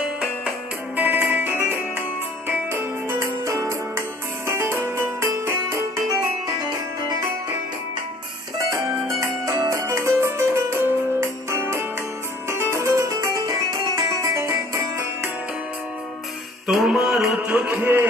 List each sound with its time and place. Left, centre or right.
0.0 s music: centre
0.9 s music: right
9.2 s music: right
16.6 s music: centre
17.5 s a sound: centre